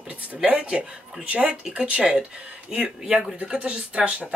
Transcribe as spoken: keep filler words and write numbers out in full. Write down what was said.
Представляете? Включает и качает. И я говорю, так это же страшно.